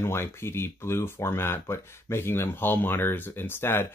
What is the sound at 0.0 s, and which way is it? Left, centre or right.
Speech, left.